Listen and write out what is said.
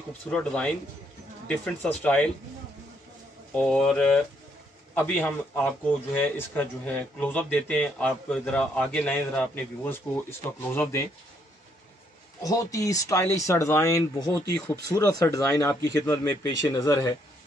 खूबसूरत design, different सा style. और अभी हम आपको जो है इसका जो है क्लोज़अप देते हैं। आप ज़रा आगे लाएं, ज़रा अपने व्यूअर्स को इसका क्लोज़अप दें। बहुत ही स्टाइलिश सा डिज़ाइन, बहुत ही खूबसूरत सा डिज़ाइन आपकी खिदमत में पेश नज़र है।